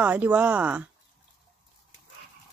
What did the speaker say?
이리 와.